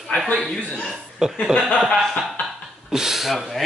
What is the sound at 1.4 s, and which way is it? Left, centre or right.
Speech, left.